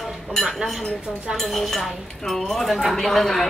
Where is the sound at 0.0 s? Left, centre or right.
Centre.